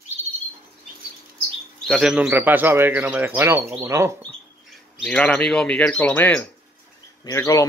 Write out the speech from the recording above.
Estoy haciendo un repaso a ver que no me dejo. Bueno, cómo no. Mi gran amigo Miguel Colomer. Miguel Colomer.